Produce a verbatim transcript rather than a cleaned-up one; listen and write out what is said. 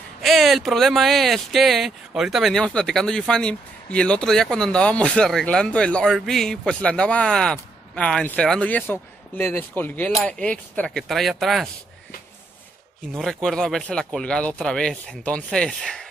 El problema es que ahorita veníamos platicando yo y Fanny, y el otro día cuando andábamos arreglando el R V, pues la andaba ah, encerando y eso, le descolgué la extra que trae atrás. Y no recuerdo habérsela colgado otra vez. Entonces,